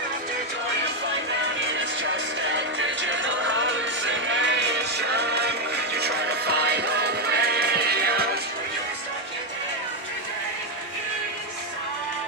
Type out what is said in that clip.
After door, you find that it is just a digital hallucination. You try to find a way out, but you're stuck here day after day. Inside.